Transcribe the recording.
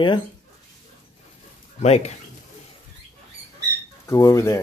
Yeah? Mike, go over there.